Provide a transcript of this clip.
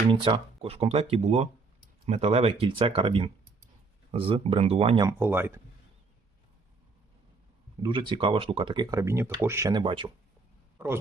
Ремінця. Також в комплекті було металеве кільце карабін з брендуванням Olight. Дуже цікава штука, таких карабінів також ще не бачив.